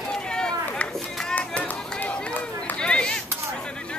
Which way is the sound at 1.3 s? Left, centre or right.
Left.